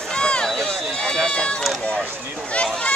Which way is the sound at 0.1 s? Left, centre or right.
Centre.